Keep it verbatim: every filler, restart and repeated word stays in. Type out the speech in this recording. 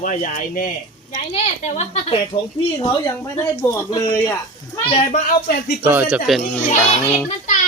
ว่าย้ายแน่ ย้ายแน่แต่ว่า แต่ของพี่เขายังไม่ได้บอกเลยอ่ะ แต่มาเอาแปดสิบ ก็จะเป็นหลัง มันต่าง